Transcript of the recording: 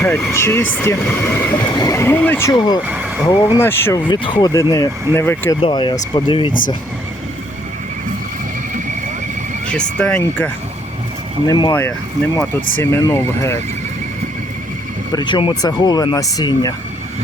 Геть чисті. Ну нічого, головне, що відходи не викидає. Ось подивіться. Чистенько. Немає, нема тут семенов геть. Причому це голе насіння.